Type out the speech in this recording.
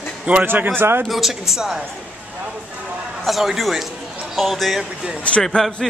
You want to check inside? No, check inside. That's how we do it. All day, every day. Straight Pepsi?